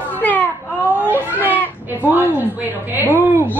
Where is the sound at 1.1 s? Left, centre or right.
Right.